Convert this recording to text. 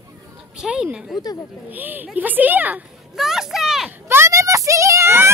Ποια είναι; Ούτε εδώ. Η Βασιλεία! Δώσε! Πάμε Βασιλεία!